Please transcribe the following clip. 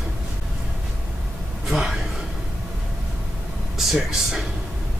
5, 6.